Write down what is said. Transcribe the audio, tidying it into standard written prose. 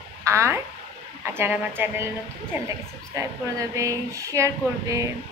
আর যারা আমার চ্যানেলে নতুন, চ্যানেলটাকে সাবস্ক্রাইব করে দেবে, শেয়ার করবে।